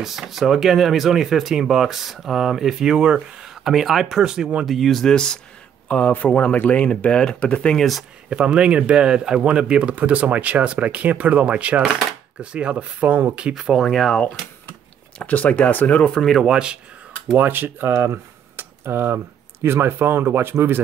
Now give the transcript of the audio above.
So again, I mean, it's only 15 bucks. If you were, I mean, I personally wanted to use this for when I'm like laying in bed. But the thing is, if I'm laying in bed, I want to be able to put this on my chest, but I can't put it on my chest because see how the foam will keep falling out just like that. So in order for me to use my phone to watch movies.